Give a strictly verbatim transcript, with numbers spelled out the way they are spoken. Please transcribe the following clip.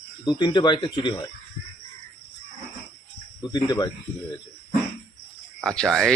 দু তিনটে বাড়িতে চুরি হয়, দু তিনটে বাড়িতে চুরি হয়েছে। আচ্ছা।